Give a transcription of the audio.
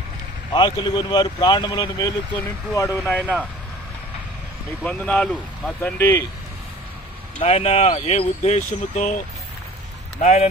ఆకలి కొని వారు ప్రాణములను మేలుతో నింపువాడు నాయన. మీ వందనాలు మా తండ్రి నాయన. ఏ ఉద్దేశముతో నాయన.